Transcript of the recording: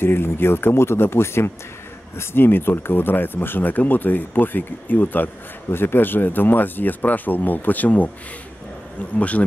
Рейлинги. Вот кому-то, допустим, с ними только вот нравится машина, а кому-то пофиг, и вот так. То есть, опять же, это в Мазде я спрашивал, мол, почему машина.